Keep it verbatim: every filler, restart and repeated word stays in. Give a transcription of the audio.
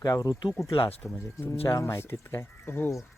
का ऋतू कुठला असतो म्हणजे तुमच्या हम्म. माहितीत काय? हो.